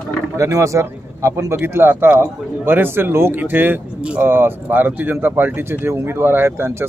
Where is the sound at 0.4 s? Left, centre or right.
Right.